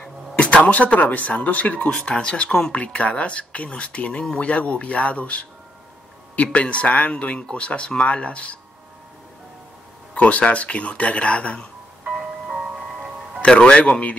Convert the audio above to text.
Estamos atravesando circunstancias complicadas que nos tienen muy agobiados y pensando en cosas malas, cosas que no te agradan. Te ruego, mi